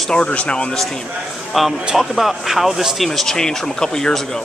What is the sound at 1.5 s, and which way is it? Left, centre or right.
A man's voice, centre.